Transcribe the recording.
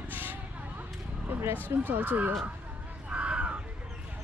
The restrooms also here.